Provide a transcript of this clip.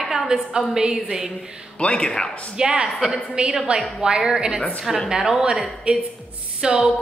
I found this amazing blanket house. Yes, and it's made of like wire and it's kind of metal, and it's so